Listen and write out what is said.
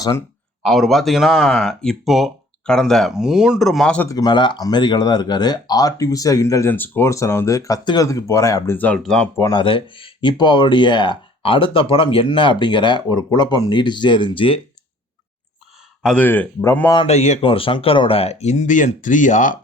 அவர் பார்த்தீங்கன்னா இப்போது கடந்த 3 மாதத்துக்கு மேலே அமெரிக்காவில் தான் இருக்கார். ஆர்டிஃபிஷியல் இன்டெலிஜென்ஸ் கோர்ஸை வந்து கற்றுக்கிறதுக்கு போகிறேன் அப்படின்னு சொல்லிட்டு தான் போனார். இப்போ அவருடைய அடுத்த படம் என்ன அப்படிங்கிற ஒரு குழப்பம் நீடிச்சுட்டே இருந்துச்சு. அது பிரம்மாண்ட இயக்குனர் சங்கரோட இந்தியன் 3யா?